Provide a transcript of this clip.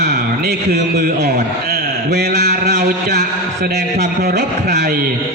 นี่คือมืออ่อน เวลาเราจะแสดงความเคารพใคร